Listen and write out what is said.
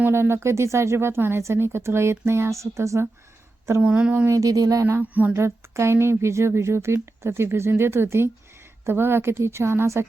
मुलांना कधीच अजिबात म्हणायचं नाही का तुला येत नाही असं तसं. तर म्हणून मग मी दीदीला आहे ना म्हटलं काही नाही, भिजव भिजव पीठ, तर ती भिजून देत होती. तर बघा किती छान असा.